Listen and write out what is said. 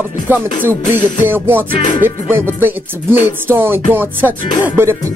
Was becoming to be, you didn't want to. If you ain't relating to me, the song ain't gonna touch you. But if you